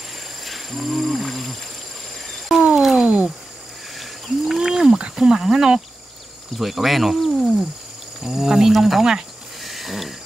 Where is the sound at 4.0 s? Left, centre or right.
Centre.